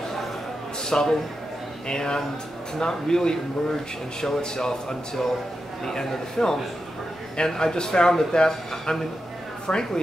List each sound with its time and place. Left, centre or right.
0.8 s a man's voice: left